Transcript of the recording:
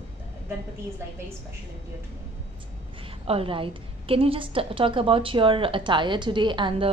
Ganpati is like very special and dear to me. All right. Can you just talk about your attire today and the